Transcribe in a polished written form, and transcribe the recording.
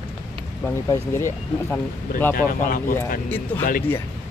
Bang Ipai sendiri akan melaporkan dia. Itu hak dia.